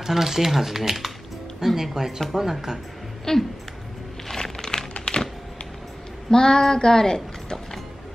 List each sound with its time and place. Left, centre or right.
0.0 s speech: centre
3.3 s speech: centre
4.3 s a sound: centre
6.3 s speech: centre